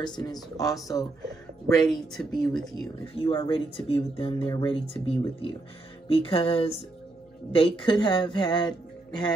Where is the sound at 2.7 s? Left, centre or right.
Centre.